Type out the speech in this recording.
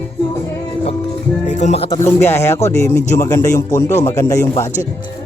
Kung makatatlong biyahe ako, di medyo maganda yung pondo, maganda yung budget.